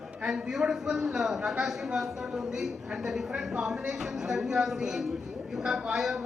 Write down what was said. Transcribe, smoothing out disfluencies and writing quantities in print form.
And beautiful nakashi work తోటి ఉంది. And the different combinations that you are seeing, you have wire.